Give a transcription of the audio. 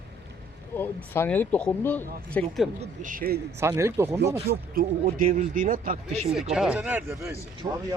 O saniyelik dokundu, çektim. Şey yok Saniyelik dokundu ama. yok, o devrildiğine taktı şimdi kafayı. Kepçe nerede Veysel? Abi.